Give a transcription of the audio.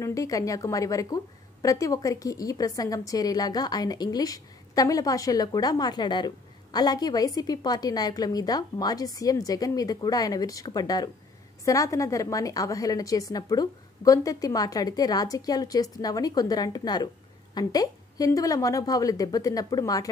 నుండి కన్యాకుమారి వరకు ప్రతి ఒక్కరికి ఈ ప్రసంగం చేరేలాగా ఆయన ఇంగ్లీష్, తమిళ భాషల్లో కూడా మాట్లాడారు. అలాగే వైసీపీ పార్టీ నాయకుల మీద, మాజీ సీఎం జగన్ మీద కూడా ఆయన విరుచుకుపడ్డారు. సనాతన ధర్మాన్ని అవహేళన చేసినప్పుడు గొంతెత్తి మాట్లాడితే రాజకీయాలు చేస్తున్నావని కొందరు అంటున్నారు. అంటే హిందువుల మనోభావాలు దెబ్బతిన్నప్పుడు.